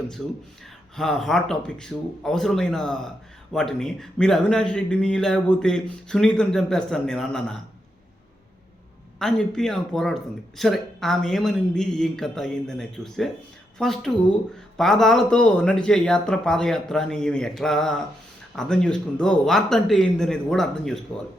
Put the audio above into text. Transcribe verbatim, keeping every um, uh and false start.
Hot topics, అవసరమైన వాటిని మీరు అవినాష్ రెడ్డిని లేకపోతే సునీతను చంపేస్తాను నేను అన్నానా అని చెప్పి ఆమె పోరాడుతుంది. సరే, ఆమె ఏమనింది, ఏం కథ ఏందనేది చూస్తే, ఫస్ట్ పాదాలతో నడిచే యాత్ర పాదయాత్ర అని ఈమె ఎట్లా అర్థం చేసుకుందో, వార్త అంటే ఏందనేది కూడా అర్థం చేసుకోవాలి.